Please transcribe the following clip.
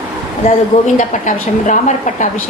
அதாவது கோவிந்த பட்டாபிஷேகம், ராமர் பட்டாபிஷேகம்.